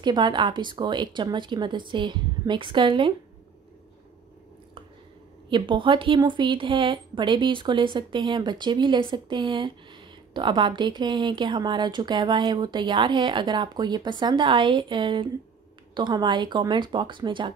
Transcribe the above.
इसके बाद आप इसको एक चम्मच की मदद से मिक्स कर लें। ये बहुत ही मुफीद है, बड़े भी इसको ले सकते हैं, बच्चे भी ले सकते हैं। तो अब आप देख रहे हैं कि हमारा जो कहवा है वो तैयार है। अगर आपको ये पसंद आए तो हमारे कमेंट्स बॉक्स में जाकर।